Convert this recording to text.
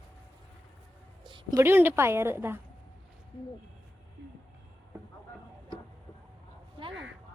ഇവിടെയുണ്ട് പയറ്. ഇതാ.